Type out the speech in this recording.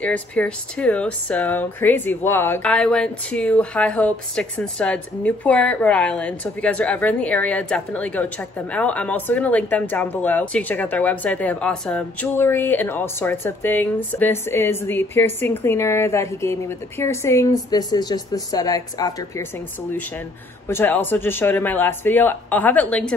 Ears pierced too, so crazy vlog. I went to High Hope Sticks and Studs, Newport, Rhode Island. So if you guys are ever in the area, definitely go check them out. I'm also gonna link them down below so you can check out their website. They have awesome jewelry and all sorts of things. This is the piercing cleaner that he gave me with the piercings. This is just the Studex after piercing solution, which I also just showed in my last video. I'll have it linked in